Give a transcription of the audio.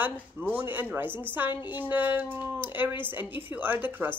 Moon and Rising sign in Aries, and if you are the cross.